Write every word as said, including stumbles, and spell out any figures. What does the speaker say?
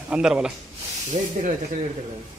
अंदर वाला। वेट देख रहे हैं, चाचा, वेट देख रहे हैं।